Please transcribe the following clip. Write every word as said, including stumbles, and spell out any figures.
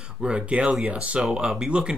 Regalia. So uh, be looking